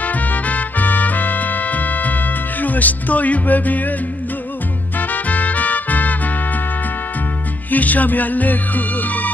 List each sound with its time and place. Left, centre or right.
0.0 s music: left
4.9 s music: left
7.7 s music: left